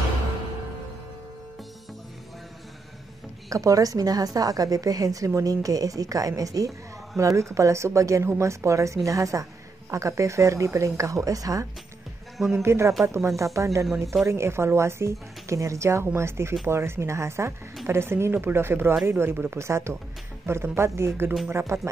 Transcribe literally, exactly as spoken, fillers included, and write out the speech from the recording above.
Kapolres Minahasa A K B P Hensley Moningke S I K M S I melalui Kepala Subbagian Humas Polres Minahasa A K P Ferdi Pelengkahu S H memimpin rapat pemantapan dan monitoring evaluasi kinerja Humas T V Polres Minahasa pada Senin dua puluh dua Februari dua ribu dua puluh satu, bertempat di Gedung Rapat.